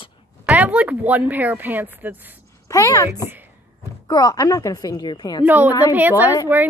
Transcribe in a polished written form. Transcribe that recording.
I have like one pair of pants that's Pants? Big. Girl, I'm not gonna fit into your pants. No, the pants I was wearing.